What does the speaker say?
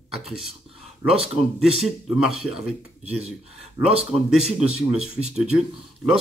À Christ, lorsqu'on décide de marcher avec Jésus, lorsqu'on décide de suivre le Fils de Dieu,